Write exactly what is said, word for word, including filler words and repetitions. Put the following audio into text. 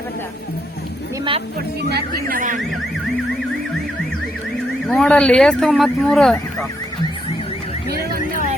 ನಿಮ್ಮ ಅಪ್ಪ ಕೊಡ್ಸಿನ ತಿನ್ನವ ಅಂದೆ. ನೋಡಲ್ಲಿ ಎಷ್ಟು ಮತ್ ಮೂರು. ನಿನಗೊಂದು.